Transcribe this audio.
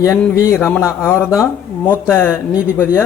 NV Ramana அவர் தான் மூத்த நீதிபதியாக.